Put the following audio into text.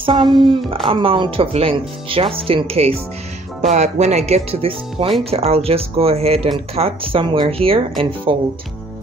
Some amount of length just in case. But when I get to this point, I'll just go ahead and cut somewhere here and fold.